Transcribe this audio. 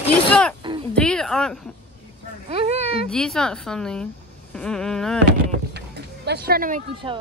These aren't funny. Let's try to make each other.